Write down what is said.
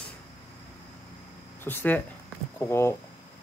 そしてここ。